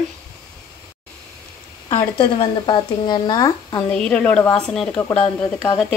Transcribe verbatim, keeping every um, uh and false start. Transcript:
அடுத்தது வந்து பார்த்திங்கன்னா அந்த ஈரலோட வாசனை இருக்கக்கூடாதுன்றதுக்காக.